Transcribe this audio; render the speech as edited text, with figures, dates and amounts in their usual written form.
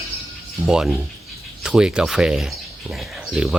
บอนถ้วยกาแฟนะหรือว่า